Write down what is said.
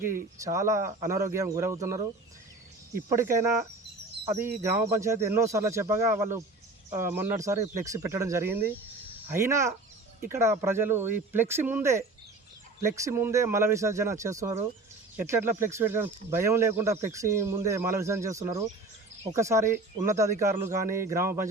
చాలా అనారోగ్యం గురవుతున్నారు. ఇప్పటికైనా అది గ్రామ పంచాయతీ ఎన్నోసార్లు చెప్పగా వాళ్ళు మొన్నటిసారి ఫ్లెక్సీ పెట్టడం జరిగింది. అయినా ఇక్కడ ప్రజలు ఈ ఫ్లెక్సీ ముందే మల విసర్జన చేస్తున్నారు. ఎట్లెట్లా ఫ్లెక్సీ పెట్టడం భయం లేకుండా ఫ్లెక్సీ ముందే మల విసర్జన చేస్తున్నారు. ఒకసారి ఉన్నతాధికారులు కానీ గ్రామ పంచాయతీ.